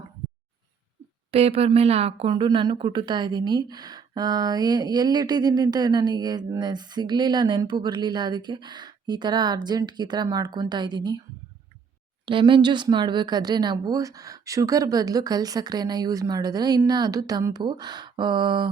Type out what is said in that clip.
Paper ಮೇಲೆ ಹಾಕ್ಕೊಂಡು ನಾನು ಕುಟ್ಟುತ್ತಾ ಇದ್ದೀನಿ. ಎಲ್ಲಿಟ್ಟಿದ್ದೀನಿ ಅಂತ ನನಗೆ ಸಿಗಲಿಲ್ಲ, ನೆನಪು ಬರಲಿಲ್ಲ. ಅದಕ್ಕೆ ಈ ಥರ ಅರ್ಜೆಂಟ್ಗೆ ಈ ಥರ ಮಾಡ್ಕೊತಾ ಇದ್ದೀನಿ. ಲೆಮನ್ ಜ್ಯೂಸ್ ಮಾಡಬೇಕಾದ್ರೆ ನಾವು ಶುಗರ್ ಬದಲು ಕಲ್ಲು ಸಕ್ಕರೆನ ಯೂಸ್ ಮಾಡಿದ್ರೆ ಇನ್ನೂ ಅದು ತಂಪು.